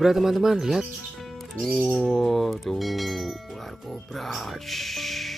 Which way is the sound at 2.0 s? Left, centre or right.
Centre.